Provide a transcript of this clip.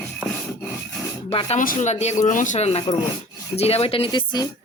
বাটা মশলা দিয়ে গরুর মাংস রান্না করব। জিরা বাইটা নিতেছি।